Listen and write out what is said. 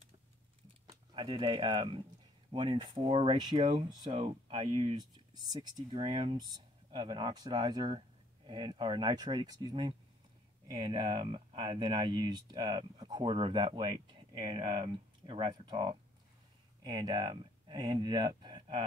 I did a 1-in-4 ratio, so I used 60 grams of an oxidizer or nitrate, excuse me, and then I used a quarter of that weight in erythritol, and I ended up